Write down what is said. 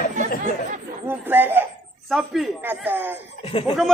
உன் பேரு? சப்பி. முகமது.